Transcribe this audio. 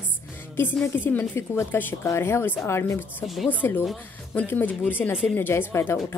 किसी न किसी मनफी कुव्वत का शिकार है और इस आड़ में बहुत से लोग उनकी मजबूरी से न सिर्फ नाजायज़ फ़ायदा उठा।